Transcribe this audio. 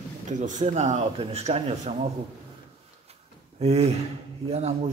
Tego syna, o te mieszkanie, o samochód. I ona mówi,